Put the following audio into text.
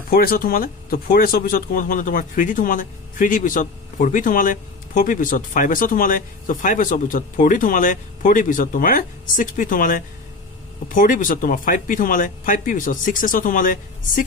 4 এছত সোমালে। তো 4 এছৰ পিছত ক'ত সোমালে? তোমাৰ 3ডিত সোমালে। 3ডি পিছত 4পিত সোমালে। 4পি পিছত 5 এছত সোমালে। ত' 5 এছৰ পিছত 4ডিত সোমালে। 4ডি পিছত তোমাৰ 6পিত সোমালে। 4ডি পিছত তোমাৰ 5পিত সোমালে। 5পি পিছত 6 এছত সোমালে। 6।